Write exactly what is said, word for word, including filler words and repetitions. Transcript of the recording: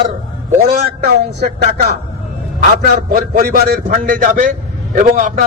বড় একটা অংশের টাকা আপনার পরিবারের ফান্ডে যাবে এবং আপনার।